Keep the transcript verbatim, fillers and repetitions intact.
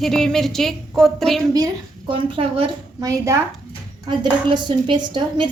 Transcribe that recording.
हिरवी मिरची, कोथिंबीर, कॉर्नफ्लॉवर, मैदा, अद्रक लसूण पेस्ट, मिरची.